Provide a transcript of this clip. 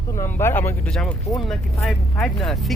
Number আমাকে একটু জামা ফোন নাকি 5 5 না।